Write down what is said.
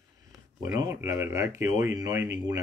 Bueno, la verdad que hoy no hay ninguna.